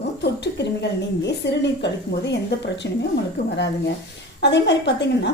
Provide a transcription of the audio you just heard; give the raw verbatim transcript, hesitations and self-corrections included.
தொற்று கிருமிகள் நீங்கி சிறுநீர் கழிக்கும் போது எந்த பிரச்சனையுமே உங்களுக்கு வராதுங்க. அதே மாதிரி பார்த்தீங்கன்னா.